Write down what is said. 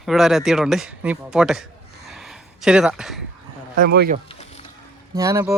ഇവിടെ വരെ എത്തിയിട്ടുണ്ട്. നീ പോട്ടെ, ശരി എന്നാ, അത് പോയിക്കോ. ഞാനപ്പോൾ.